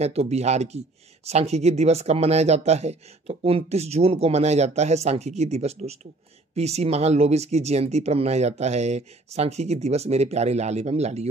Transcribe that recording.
तो बिहार की। सांख्यिकी दिवस कब मनाया जाता है? तो 29 जून को मनाया जाता है सांख्यिकी दिवस दोस्तों। पीसी महालनोबिस की जयंती पर मनाया जाता है सांख्यिकी दिवस मेरे प्यारे लाल एवं लालियों।